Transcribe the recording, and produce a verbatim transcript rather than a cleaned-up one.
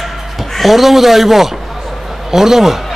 Orada mı daha İbo? Orada mı?